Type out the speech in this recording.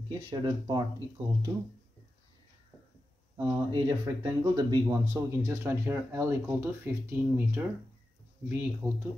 Okay, shaded part equal to area of rectangle, the big one. So we can just write here L equal to 15 meter, B equal to